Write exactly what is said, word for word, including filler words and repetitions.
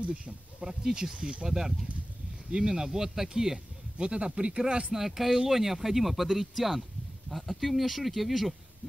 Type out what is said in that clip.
Будущем практические подарки. Именно вот такие. Вот это прекрасное кайло необходимо подарить тян. А, а ты у меня, Шурик, я вижу,